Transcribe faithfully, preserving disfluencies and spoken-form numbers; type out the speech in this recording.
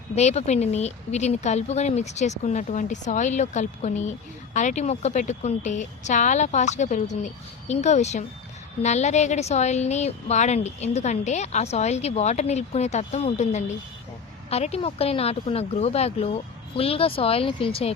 వేపపిండిని వీటిని కలుపుకొని మిక్స్ చేసుకున్నటువంటి సాయిల్లో కలుపుకొని అరటి మొక్క పెట్టుకుంటే చాలా ఫాస్ట్గా పెరుగుతుంది. ఇంకో విషయం, నల్లరేగడి సాయిల్ని వాడండి, ఎందుకంటే ఆ సాయిల్కి వాటర్ నిలుపుకునే తత్వం ఉంటుందండి. అరటి మొక్కని నాటుకున్న గ్రో బ్యాగ్లో ఫుల్గా సాయిల్ని ఫిల్ చేయ.